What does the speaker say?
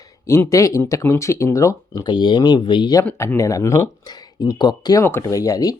ఇంతే, ఇంతకు మించి ఇందులో ఇంకా ఏమీ వెయ్యం అని నేను అన్ను. ఇంకొకే ఒకటి వెయ్యాలి.